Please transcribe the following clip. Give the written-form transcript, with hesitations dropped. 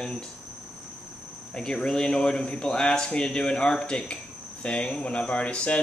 And I get really annoyed when people ask me to do an Arctic thing when I've already said